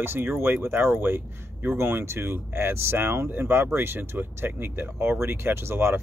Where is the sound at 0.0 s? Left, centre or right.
Right.